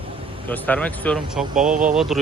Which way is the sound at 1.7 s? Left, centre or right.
Right.